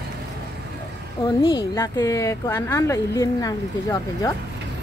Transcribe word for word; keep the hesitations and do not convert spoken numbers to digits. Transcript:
O ni la ke ko an an lo ilin nang li ke jor ke jor.